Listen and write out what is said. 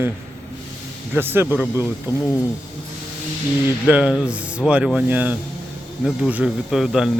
Для себе робили, тому і для зварювання не дуже відповідальний.